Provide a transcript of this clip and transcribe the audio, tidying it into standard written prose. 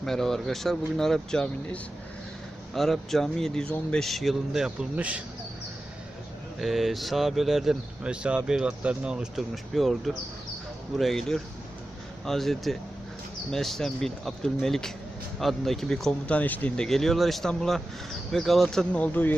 Merhaba arkadaşlar. Bugün Arap Camii'ndeyiz. Arap Camii 715 yılında yapılmış. Sahabelerden ve sahabe evlatlarından oluşturmuş bir ordu buraya geliyor. Hazreti Meslem bin Abdülmelik adındaki bir komutan eşliğinde geliyorlar İstanbul'a ve Galata'nın olduğu